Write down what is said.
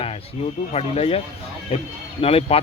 হ্যাঁ, CO2 fertiliser, নাহলে।